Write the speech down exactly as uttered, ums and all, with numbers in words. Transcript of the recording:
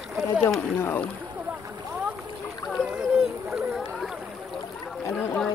But I don't know. I don't know.